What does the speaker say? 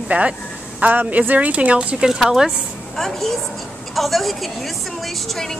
Vet. Is there anything else you can tell us? Although he could use some leash training.